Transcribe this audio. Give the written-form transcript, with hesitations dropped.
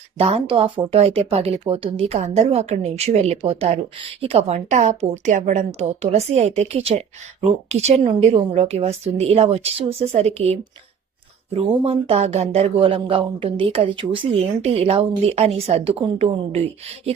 దాంతో ఆ ఫోటో అయితే పగిలిపోతుంది. ఇక అందరూ అక్కడి నుంచి వెళ్ళిపోతారు. ఇక వంట పూర్తి అవ్వడంతో తులసి అయితే కిచెన్ నుండి రూమ్లోకి వస్తుంది. ఇలా వచ్చి చూసేసరికి రూమ్ అంతా గందరగోళంగా ఉంటుంది. ఇక అది చూసి ఏంటి ఇలా ఉంది అని సర్దుకుంటూ ఉండి.